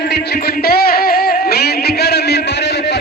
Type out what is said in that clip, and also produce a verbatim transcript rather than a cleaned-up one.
అంటించుకుంటే మీ ఇంటికాడ మీ భార్యలు.